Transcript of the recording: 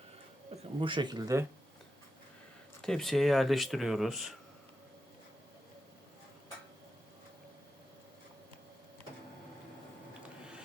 Bakın bu şekilde tepsiye yerleştiriyoruz.